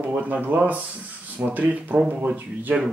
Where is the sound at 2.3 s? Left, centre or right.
Right.